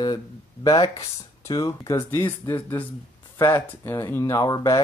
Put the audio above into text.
Backs too, because this fat in our back.